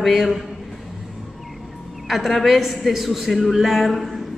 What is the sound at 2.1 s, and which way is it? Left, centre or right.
A woman's voice, centre.